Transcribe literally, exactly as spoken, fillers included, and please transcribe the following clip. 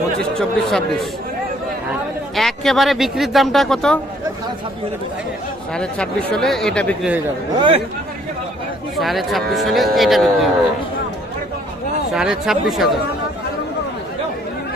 পঁচিশ, চব্বিশ, ছাব্বিশ। আর একেবারে বিক্রির দামটা কত? সাড়ে ছাব্বিশ হলে এটা বিক্রি হয়ে যাবে। সাড়ে ছাব্বিশ হলে এটা বিক্রি হবে, সাড়ে ছাব্বিশ হাজার।